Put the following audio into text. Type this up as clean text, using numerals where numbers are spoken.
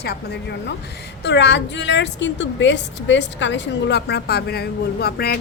আপনাদের জন্য। তো রাজ জুয়েলার্স কিন্তু বেস্ট বেস্ট কালেকশনগুলো আপনারা পাবেন, আমি বলবো। আপনারা।